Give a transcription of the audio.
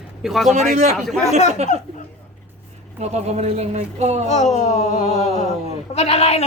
มีความสามารถ ก็ไม่ได้เรื่อง 35% เราก็ไม่ได้เรื่องไม่โอ้ มันอะไรเหรอ